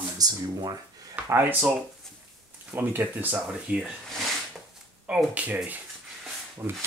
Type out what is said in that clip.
If you want. All right, so let me get this out of here. Okay, let me